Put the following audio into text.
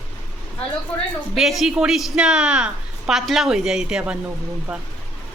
ভালো করে নখটাকে। বেশি করিস না, পাতলা হয়ে যায় এতে আবার নখ রুম্পা।